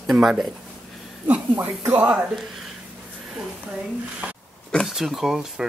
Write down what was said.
In my bed. Oh my god. Poor thing. It's too cold for.